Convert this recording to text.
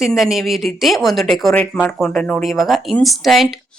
ನೀವು ಈ ರೀತಿ ಒಂದು ಡೆಕೋರೇಟ್ ಮಾಡ್ಕೊಂಡ್ರೆ ನೋಡಿ, ಇವಾಗ ಇನ್ಸ್ಟೆಂಟ್.